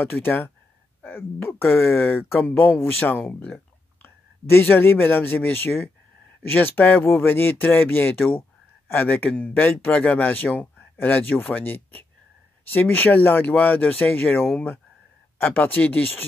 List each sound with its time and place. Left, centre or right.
0.1 s speech: left
4.0 s speech: left
15.4 s speech: left